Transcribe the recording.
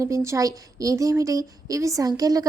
కనిపించాయి. ఇదేమిటి, ఇవి సంఖ్యలు?